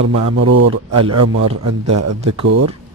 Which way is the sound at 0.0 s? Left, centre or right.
Right.